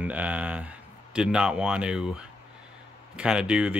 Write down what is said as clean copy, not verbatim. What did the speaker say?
Did not want to kind of do